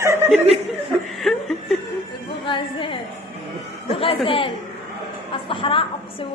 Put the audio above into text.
بوغزال بوغزال الصحراء اقسم.